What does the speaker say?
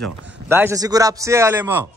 Dá, deixa eu segurar pra você, alemão.